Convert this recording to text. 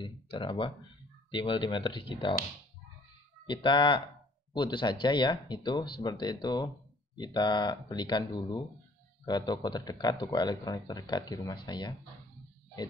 Di multimeter digital. Kita putus saja ya, itu seperti itu. Kita belikan dulu ke toko terdekat, toko elektronik terdekat di rumah saya.